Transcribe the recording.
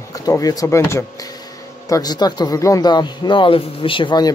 Kto wie, co będzie. Także tak to wygląda. No ale wysiewanie